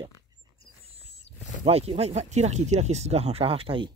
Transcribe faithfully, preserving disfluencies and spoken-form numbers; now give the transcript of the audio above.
Vai, vai, vai, tira aqui, tira aqui esses garranchos, arrasta aí.